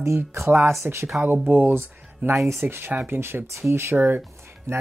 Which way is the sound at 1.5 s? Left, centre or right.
Right.